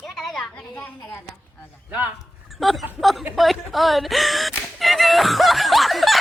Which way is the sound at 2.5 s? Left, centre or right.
Centre.